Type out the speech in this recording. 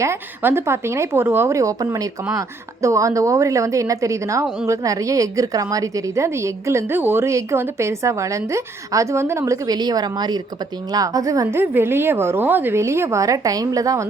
வந்து பார்த்தீங்கன்னா இப்போ ஒரு ஓவரி ஓப்பன் பண்ணியிருக்கோமா, அந்த ஓவரியில் வந்து என்ன தெரியுதுன்னா உங்களுக்கு நிறைய எக் இருக்கிற மாதிரி தெரியுது. அந்த எக்குலேருந்து ஒரு எக்கு வந்து பெருசாக வளர்ந்து அது வந்து நம்மளுக்கு வெளியே வர மாதிரி இருக்குது பார்த்தீங்களா. அது வந்து வெளியே வரும். அது வெளியே வர டைமில் தான் வந்து.